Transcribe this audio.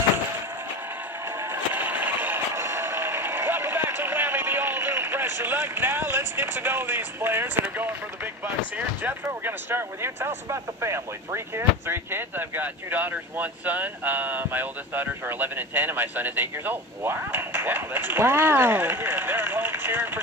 Welcome back to Whammy, the all-new Press Your Luck. Now let's get to know these players that are going for the big bucks here. Jethro, we're going to start with you. Tell us about the family. 3 kids? 3 kids. I've got 2 daughters, 1 son. My oldest daughters are 11 and 10, and my son is 8 years old. Wow. Wow, that's Wow. Here. They're at home cheering for